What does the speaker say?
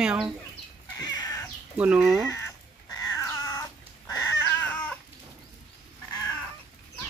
Meow. Gunu.